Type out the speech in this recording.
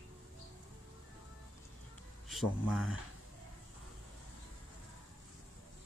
ส่งมา